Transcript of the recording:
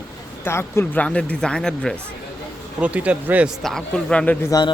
তাওয়াক্কুল ব্র্যান্ডের designer dress, প্রতিটা ড্রেস তাওয়াক্কুল ব্র্যান্ডের ডিজাইনার।